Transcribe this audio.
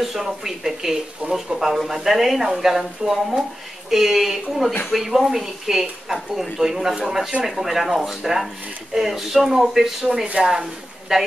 Sono qui perché conosco Paolo Maddalena, un galantuomo e uno di quegli uomini che appunto in una formazione come la nostra sono persone da